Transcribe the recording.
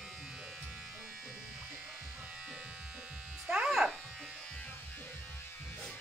Stop.